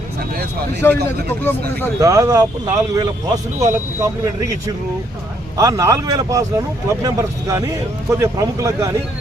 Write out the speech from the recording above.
దాదాపు 4000 పాసులు వాళ్ళకు కాంప్లిమెంటరీగా ఇచ్చిర్రు. ఆ 4000 పాసులను క్లబ్ మెంబర్స్ కానీ కొద్దిగా ప్రముఖులకు కానీ.